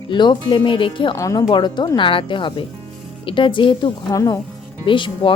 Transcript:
লো ফ্লেমে রেখে অনবরত নাড়াতে হবে। এটা যেহেতু ঘন, বেশ।